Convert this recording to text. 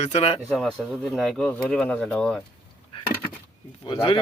বুঝছো না? ইসা মাছে যদি নাই গো জরিমানা যেটা হয়।